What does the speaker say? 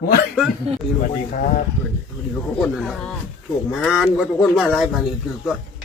สวัสดีครับ ดีทุกคนนั่นแหละโชคมานว่าทุกคนมาหลายปานนี้คือก็